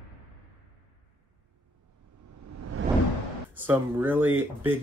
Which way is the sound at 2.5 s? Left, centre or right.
Right.